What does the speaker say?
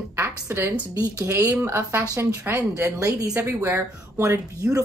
Accident became a fashion trend, and ladies everywhere wanted beautiful